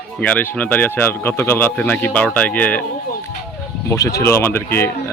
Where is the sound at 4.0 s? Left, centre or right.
Left.